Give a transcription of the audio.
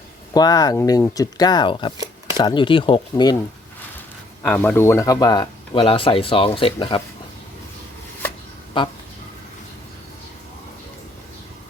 กว้าง 1.9 ครับ สันอยู่ที่ 6 มิล มาดูนะครับว่าเวลาใส่ซองเสร็จนะครับ ปั๊บ